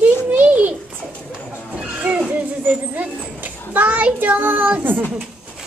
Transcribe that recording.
Meat. Bye, dogs.